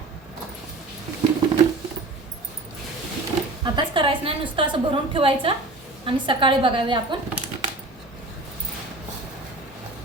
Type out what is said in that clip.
आताच करायचं नाही, नुसतं असं भरून ठेवायचं आणि सकाळी बघावे आपण.